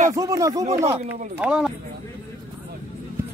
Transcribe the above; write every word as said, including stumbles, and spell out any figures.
சூப்பர்ண்ணா சூப்பர்ண்ணா, அவ்வளோதான்.